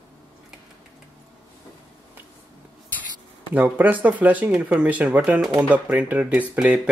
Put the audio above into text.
Now press the flashing information button on the printer display